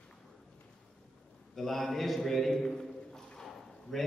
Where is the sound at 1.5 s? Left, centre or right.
Centre.